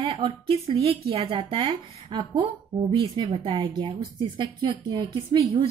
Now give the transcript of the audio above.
है और किस लिए किया जाता है, आपको वो भी इसमें बताया गया है। उस चीज़ का क्यों, किस में यूज।